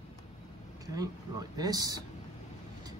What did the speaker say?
Okay, like this.